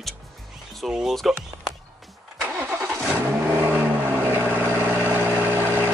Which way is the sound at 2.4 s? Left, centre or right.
Right.